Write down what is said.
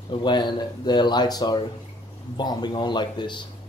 when the lights are bombing on like this.